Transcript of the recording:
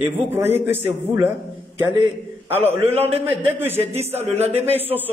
Et vous croyez que c'est vous là qui allez... Alors, le lendemain, dès que j'ai dit ça, le lendemain, ils sont sortis.